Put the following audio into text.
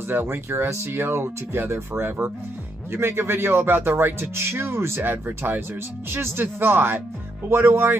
That link your SEO together forever. You make a video about the right to choose advertisers. Just a thought, but what do I